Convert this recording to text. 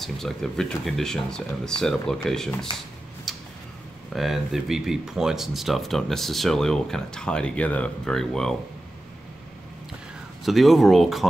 Seems like the victory conditions and the setup locations and the VP points and stuff don't necessarily all kind of tie together very well. So the overall